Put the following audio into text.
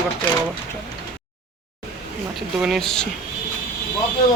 করতে যাবো আবার। চলো। মাছের দোকানে এসেছি।